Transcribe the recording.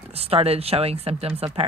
Started showing symptoms of